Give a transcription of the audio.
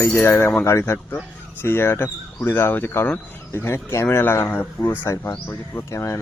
এই জায়গায় আমার গাড়ি থাকতো, সেই জায়গাটা খুলে দেওয়া হয়েছে, কারণ এখানে ক্যামেরা লাগানো হয়, পুরো সাইড পার্ক করেছে, পুরো ক্যামেরা।